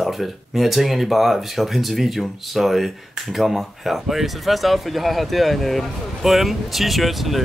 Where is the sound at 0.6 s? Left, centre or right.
Centre.